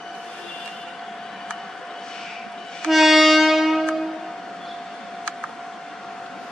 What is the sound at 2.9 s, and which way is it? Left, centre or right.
Music, centre.